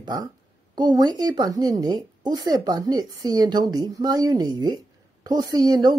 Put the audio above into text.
ပါ။ ကိုဝင်းအေးပါနှစ်နှင့် ဦးဆက်ပါနှစ်စီရင်ထုံးသည် မှားယွင်းနေ၍ ထိုစီရင်ထုံး။